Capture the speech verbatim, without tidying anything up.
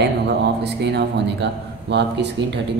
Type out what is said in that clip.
Time होगा of screen of होने का, वो आपकी स्क्रीन थर्टी।